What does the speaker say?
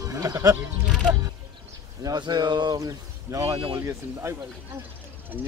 안녕하세요. 명함 한 장 올리겠습니다. 아이고, 아이고.